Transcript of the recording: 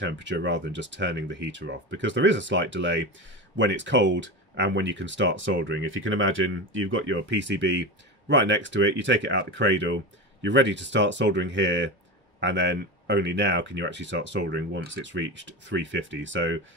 temperature rather than just turning the heater off, because there is a slight delay when it's cold and when you can start soldering. If you can imagine, you've got your PCB right next to it, you take it out the cradle, you're ready to start soldering here, and then only now can you actually start soldering once it's reached 350. So